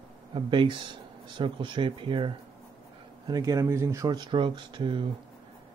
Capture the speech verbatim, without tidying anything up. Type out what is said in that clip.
A base circle shape here. And again, I'm using short strokes to